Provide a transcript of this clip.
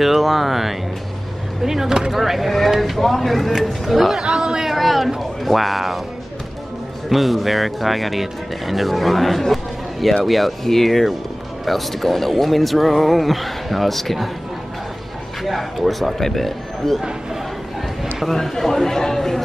To the line. We didn't know there was a door right here. We went all the way around. Wow. Move, Erica. I gotta get to the end of the line. Yeah, we out here. We're about to go in the woman's room. No, I was kidding. Door's locked, I bet.